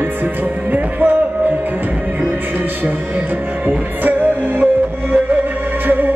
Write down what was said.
一次通电话，一个月去想念，我怎么了？就。